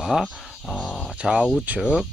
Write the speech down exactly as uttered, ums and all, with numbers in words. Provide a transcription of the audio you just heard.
어, 좌우측.